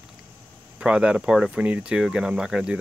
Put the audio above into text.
Pry that apart if we needed to. Again, I'm not going to do